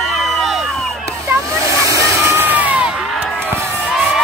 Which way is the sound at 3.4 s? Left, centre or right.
Right.